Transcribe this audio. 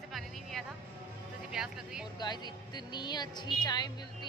पानी नहीं पिया था तो प्यास लग रही है। और गाइस इतनी अच्छी चाय मिलती।